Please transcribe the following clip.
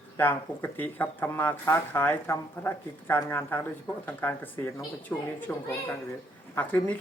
อย่างปกติครับทำมาค้าขายทำภารกิจการงานทางโดยเฉพาะทางการเกษตรเนาะช่วงนี้ช่วงของการเกษตรคลิปนี้